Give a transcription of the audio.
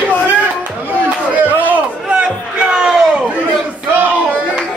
Let's go! Let's go!